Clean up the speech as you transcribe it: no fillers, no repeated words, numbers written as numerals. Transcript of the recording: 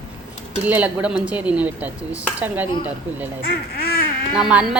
పిల్లలకు కూడా మంచిగా తినబెట్టచ్చు, ఇష్టంగా తింటారు పిల్లలు అయితే. నా మన్మ.